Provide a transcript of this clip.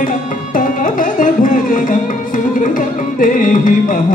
തവ പദഭജനം സുഹൃതം ദേഹി.